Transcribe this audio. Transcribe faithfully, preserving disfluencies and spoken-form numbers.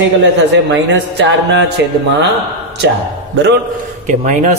એટલે થશે માઇનસ ચારના છેદમાં ચાર, બરોબર? કે માઇનસ.